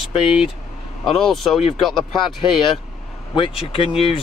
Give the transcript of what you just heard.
Speed, and also you've got the pad here which you can use.